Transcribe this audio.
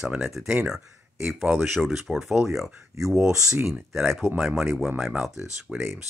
I'm an entertainer. Eight Father showed his portfolio. You all seen that I put my money where my mouth is with Ames.